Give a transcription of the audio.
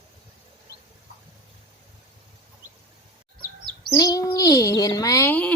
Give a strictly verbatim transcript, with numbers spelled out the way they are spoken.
นี่เห็นไหม